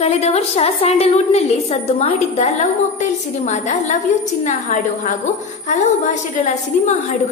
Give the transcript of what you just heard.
ಕಳೆದ ವರ್ಷ ಸ್ಯಾಂಡಲ್ವುಡ್ನಲ್ಲಿ ಸದ್ದು ಮಾಡಿದ್ದ ಲವ್ ಮಾಕ್ಟೈಲ್ ಸಿನಿಮಾದ ಲವ್ you ಚಿನ್ನ ಹಾಡು ಹಾಗೂ ಹಲವು ಭಾಷೆಗಳ ಸಿನಿಮಾ ಹಾಡುಗಳು.